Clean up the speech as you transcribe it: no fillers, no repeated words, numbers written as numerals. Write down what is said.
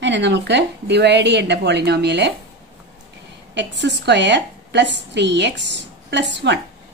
അതിനെ നമുക്ക് ഡിവൈഡ് ചെയ്യേണ്ട polynomial x square plus 3x plus 1.